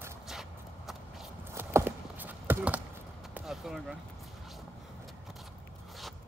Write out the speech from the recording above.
Through. Throw on ground.